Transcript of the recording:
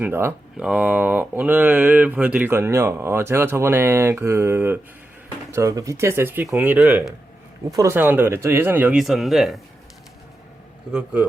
오늘 보여드릴 건요. 제가 저번에 BTS SP01을 우퍼로 사용한다 그랬죠. 예전에 여기 있었는데 그거.